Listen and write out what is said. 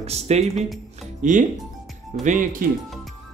Xtave e vem aqui.